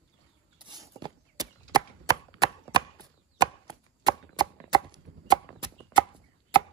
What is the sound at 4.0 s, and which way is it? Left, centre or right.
Chopping, centre.